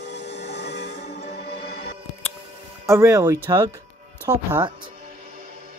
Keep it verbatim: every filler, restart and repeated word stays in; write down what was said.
A railway tug, top hat.